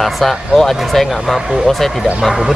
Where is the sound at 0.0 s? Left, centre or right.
Centre.